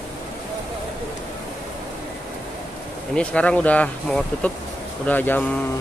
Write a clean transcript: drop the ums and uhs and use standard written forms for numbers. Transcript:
Ini sekarang udah mau tutup, udah jam